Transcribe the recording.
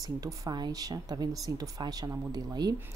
Cinto faixa, tá vendo o cinto faixa na modelo aí?